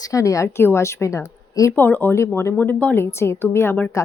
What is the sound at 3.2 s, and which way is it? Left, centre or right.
Speech, left.